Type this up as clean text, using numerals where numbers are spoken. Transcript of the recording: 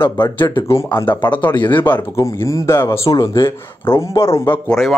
பட்ஜெட்டுக்கும் அந்த படத்தோட எதிர்பார்ப்புக்கும் இந்த வசூல் வந்து ரொம்ப ரொம்ப குறைவான.